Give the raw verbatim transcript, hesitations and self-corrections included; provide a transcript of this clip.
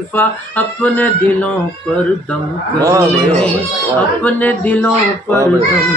अपने दिलों पर दम कर लें, अपने दिलों पर दम।